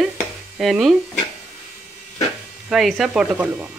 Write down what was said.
இனி ரைஸை போட்டுக்கொள்வோம்.